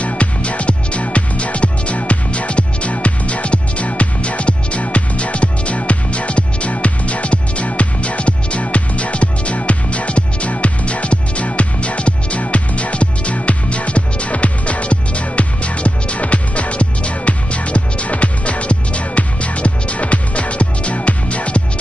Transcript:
(no speech)